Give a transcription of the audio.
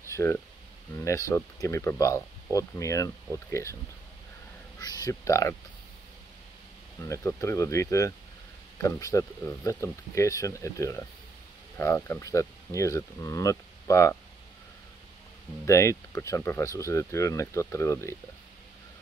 Që ne sot kemi përballë, o të mirën, o të keqen. Shqiptarët në këto 30 vite kanë mbështet vetëm të keqen e tyre. Pra, kanë mbështet njerëzit më të pa denjtë për të qenë përfaqësuesit e tyre në këto 30 vite.